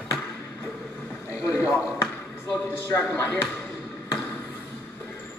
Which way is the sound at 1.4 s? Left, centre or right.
Left.